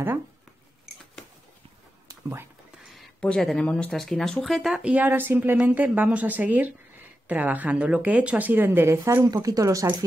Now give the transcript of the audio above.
Bueno, pues ya tenemos nuestra esquina sujeta y ahora simplemente vamos a seguir trabajando. Lo que he hecho ha sido enderezar un poquito los alfileres.